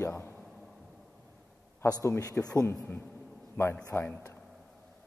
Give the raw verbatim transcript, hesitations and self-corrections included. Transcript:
Hast du mich gefunden, mein Feind?